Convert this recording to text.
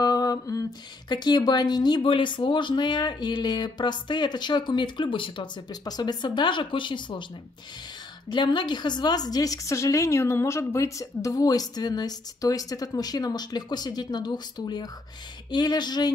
какие бы они ни были, сложные или простые, этот человек умеет к любой ситуации приспособиться, даже к очень сложной. Для многих из вас здесь, к сожалению, ну, может быть двойственность, то есть этот мужчина может легко сидеть на двух стульях, или же